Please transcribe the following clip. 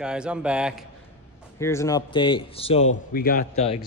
Guys, I'm back. Here's an update. So we got the